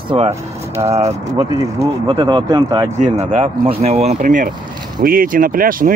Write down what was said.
Вот этого тента отдельно, да, можно его, например, вы едете на пляж, ну.